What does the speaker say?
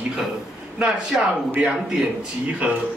合。那下午2点集合。